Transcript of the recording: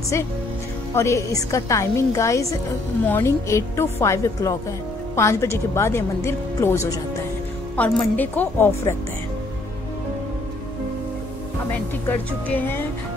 से। और ये इसका timing guys morning 8 to 5 o'clock है। 5 बजे के बाद ये मंदिर क्लोज हो जाता है और मंडे को ऑफ रहता है। हम एंट्री कर चुके हैं।